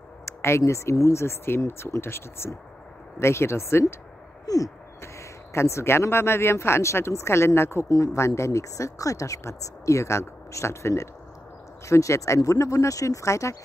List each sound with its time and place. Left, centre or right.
0.2 s speech: left
1.2 s speech: left
4.5 s a sound: left
5.0 s speech: left
7.9 s speech: left